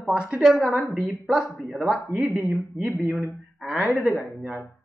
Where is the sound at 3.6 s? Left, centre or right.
Centre.